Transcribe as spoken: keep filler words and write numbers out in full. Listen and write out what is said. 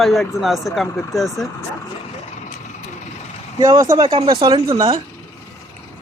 ভাই একজন আছে, কাম করতে আছে। কি অবস্থা ভাই, কাম কাজ চলেন তো না?